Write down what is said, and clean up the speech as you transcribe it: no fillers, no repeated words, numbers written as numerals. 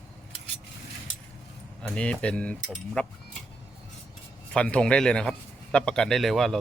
อันนี้เป็นผมรับ ฟันธงได้เลยนะครับ รับประกันได้เลยว่าเรา